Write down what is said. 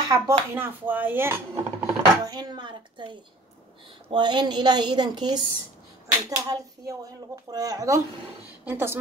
Xabo enough waaye. Waa in maaragtay, waa in Ilaahay idankiis cunto healthy ah waa in lagu qureecdo intaas.